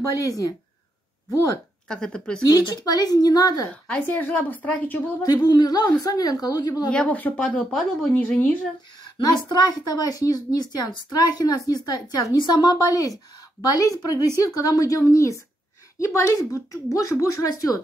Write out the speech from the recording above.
Болезни. Вот. Как это происходит? Не лечить болезнь не надо. А если я жила бы в страхе, что было бы? Ты бы умерла, а на самом деле онкология была бы. Я бы все падала, падала бы, ниже, ниже. На страхе, товарищ, не стянут. Страхи нас не тянут. Не сама болезнь. Болезнь прогрессирует, когда мы идем вниз. И болезнь больше и больше растет.